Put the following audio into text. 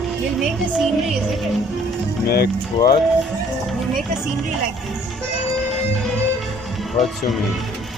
You'll make a scenery, is it? Make what? You'll make a scenery like this. What you mean?